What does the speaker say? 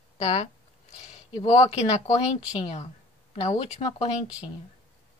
Tá? E vou aqui na correntinha, ó, na última correntinha.